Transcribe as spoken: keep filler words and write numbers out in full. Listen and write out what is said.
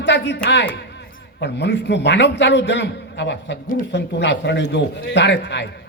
થાય, પણ મનુષ્યનો માનવતાનો જન્મ આવા સદગુરુ સંતોના શરણે જો તારે થાય.